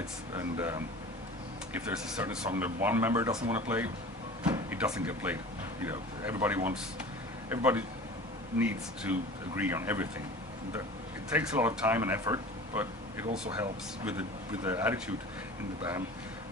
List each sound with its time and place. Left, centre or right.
0.3 s speech: centre
11.3 s speech: centre